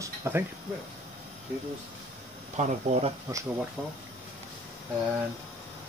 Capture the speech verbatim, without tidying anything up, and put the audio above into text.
I think. Potatoes, pan of water, not sure what for. And